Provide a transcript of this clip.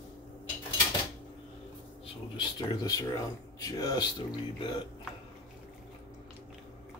So we'll just stir this around just a wee bit.